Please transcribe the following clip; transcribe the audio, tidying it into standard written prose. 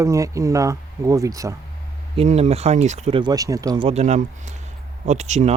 Inna głowica, inny mechanizm, który właśnie tą wodę nam odcina.